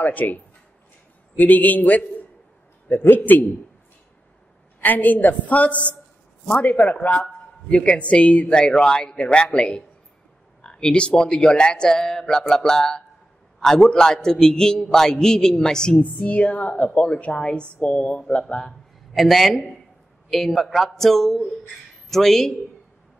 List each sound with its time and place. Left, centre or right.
0.0 s a woman's voice: left
4.7 s a woman's voice: left; by 16.0 s centre
16.0 s a woman's voice: left
19.1 s a man's voice: centre